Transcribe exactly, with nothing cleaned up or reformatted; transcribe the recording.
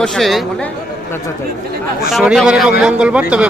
বসে শনিবার এবং মঙ্গলবার, তবে।